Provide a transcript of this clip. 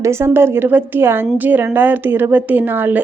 December 25, 2024.